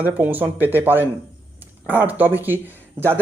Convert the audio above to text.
Promotion পেতে পারেন। আর তবে কি যাদের